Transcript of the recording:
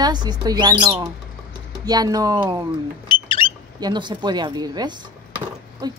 Y esto ya no se puede abrir, ¿ves? Uy.